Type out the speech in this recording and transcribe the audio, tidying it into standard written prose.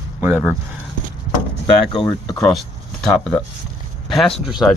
Whatever. Back over across the top of the passenger side.